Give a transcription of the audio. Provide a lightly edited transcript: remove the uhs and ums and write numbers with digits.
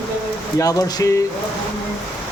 यावर्षी.